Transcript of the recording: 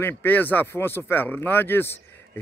Limpeza Afonso Fernandes.